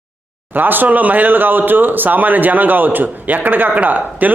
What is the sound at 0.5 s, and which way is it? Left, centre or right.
A man's voice, right.